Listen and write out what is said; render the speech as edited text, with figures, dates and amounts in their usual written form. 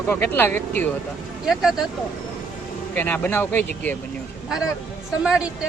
કેટલા વ્યક્તિઓ હતા? એક જ હતો. કે આ બનાવ કઈ જગ્યાએ બન્યો છે? મારા સમાડી.